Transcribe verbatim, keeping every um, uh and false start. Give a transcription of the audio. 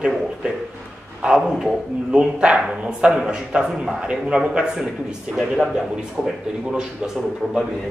Volte ha avuto lontano, nonostante una città sul mare, una vocazione turistica che l'abbiamo riscoperta e riconosciuta solo probabilmente.